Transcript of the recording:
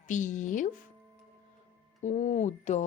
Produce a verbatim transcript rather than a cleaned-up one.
Пів у.